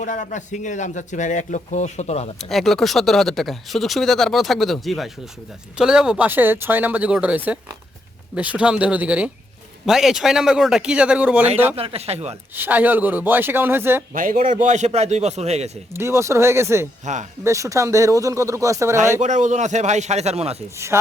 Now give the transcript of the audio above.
ওটার আপনার সিঙ্গেলের দাম চাচ্ছি ভাই 1,17,000 টাকা। 1,17,000 টাকা। সুযোগ সুবিধা তারপরে থাকবে তো? জি ভাই, সুযোগ সুবিধা আছে। চলে যাবো পাশে 6 নাম্বার যে গরুটা রয়েছে, বেশ সুঠাম দেহের অধিকারী। ভাই, এই 6 নাম্বার গরুটা কি জাতের গরু বলেন তো? ভাই, এটা আপনার একটা শাহিওয়াল। শাহিওয়াল গরু। বয়সে কেমন হয়েছে? ভাই, এগোটার বয়সে প্রায় 2 বছর হয়ে গেছে। 2 বছর হয়ে গেছে। হ্যাঁ। বেশ সুঠাম দেহের। ওজন কতটুকু আসতে পারে ভাই? ভাই, এগোটার ওজন আছে ভাই 4.5 মণ আছে।